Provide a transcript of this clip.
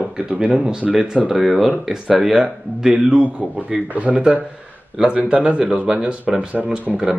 Que tuviera unos LEDs alrededor estaría de lujo, porque, o sea, neta, las ventanas de los baños, para empezar, no es como que la